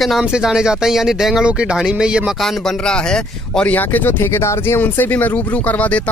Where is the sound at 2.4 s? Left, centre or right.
Centre.